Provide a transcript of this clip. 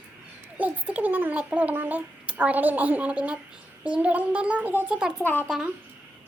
Lipstick പിന്നെ നമ്മൾ എപ്പോഴും ഇടുന്നതുകൊണ്ട് ഓൾറെഡി ഉണ്ടായിരുന്നതാണ്. പിന്നെ വീണ്ടും ഇടലുണ്ടല്ലോ വിചാരിച്ച് തുടച്ച് കളയാത്താണ്.